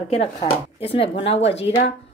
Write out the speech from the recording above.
के रखा है। इसमें भुना हुआ जीरा।